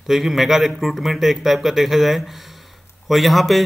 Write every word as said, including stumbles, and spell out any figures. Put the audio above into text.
तो ये mega recruitment है एक टाइप का देखा जाए। और यहाँ पे।